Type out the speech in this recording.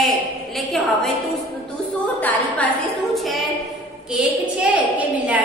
એટલે કે હવે તું શું, તારી પાસે શું છે? કેક છે કે બિલાડી?